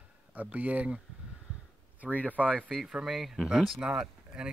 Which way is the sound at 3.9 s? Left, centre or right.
Centre.